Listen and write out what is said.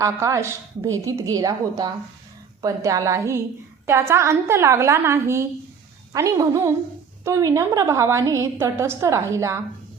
आकाश भेदीत गेला होता, पण त्यालाही त्याचा अंत लागला नाही आणि म्हणून तो विनम्र भावाने तटस्थ राहिला.